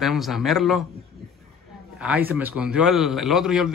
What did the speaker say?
Tenemos a Merlo. Ay, se me escondió el otro. Yo